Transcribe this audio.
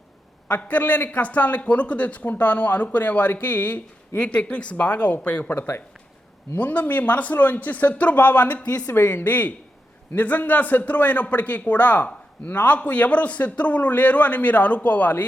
అక్కర్లేని కష్టాలని కొనుక్కు తెచ్చుకుంటాను అనుకునే వారికి ఈ టెక్నిక్స్ బాగా ఉపయోగపడతాయి. ముందు మీ మనసులోంచి శత్రుభావాన్ని తీసివేయండి. నిజంగా శత్రువు అయినప్పటికీ కూడా నాకు ఎవరు శత్రువులు లేరు అని మీరు అనుకోవాలి.